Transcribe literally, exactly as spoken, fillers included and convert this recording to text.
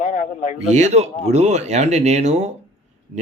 ఏదో ఇప్పుడు ఏమండి, నేను.